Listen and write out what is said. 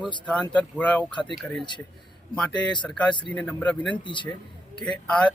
સ્થળાંતર ભોળાઓ ખાતે કરેલ છે. માટે સરકારશ્રીને નમ્ર વિનંતી છે કે આ